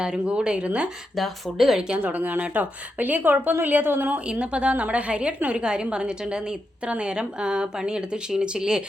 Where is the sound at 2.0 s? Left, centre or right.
Right.